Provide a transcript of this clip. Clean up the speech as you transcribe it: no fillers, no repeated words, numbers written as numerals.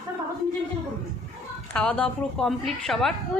খাওয়া দাওয়া পুরো কমপ্লিট সবার।